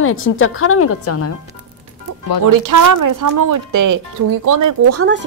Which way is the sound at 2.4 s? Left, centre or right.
Right.